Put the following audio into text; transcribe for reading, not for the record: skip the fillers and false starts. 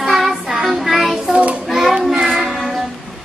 สั่งให้สุขเรื่องนา